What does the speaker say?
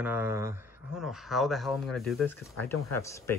I don't know how the hell I'm gonna do this because I don't have space.